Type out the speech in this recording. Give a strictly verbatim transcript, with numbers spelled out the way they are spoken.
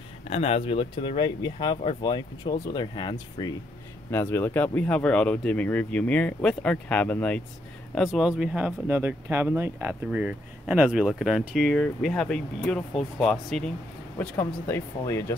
And as we look to the right, we have our volume controls with our hands free. And as we look up, we have our auto dimming rear view mirror with our cabin lights, as well as we have another cabin light at the rear. And as we look at our interior, we have a beautiful cloth seating, which comes with a fully adjustable